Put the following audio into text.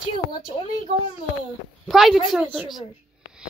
Let's only go on the private servers.